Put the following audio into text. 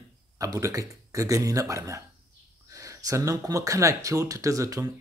Abu da ka gani na ɓarna, sannan kuma kana kyautata zaton.